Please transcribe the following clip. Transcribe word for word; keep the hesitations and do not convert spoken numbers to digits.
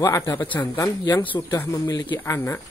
Ada pejantan yang sudah memiliki anak.